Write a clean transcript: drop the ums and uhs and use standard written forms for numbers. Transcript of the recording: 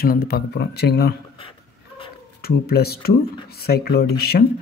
வந்து பார்க்க போகிறோம். சரிங்களா? 2+2 சைக்ளோஅடிஷன்.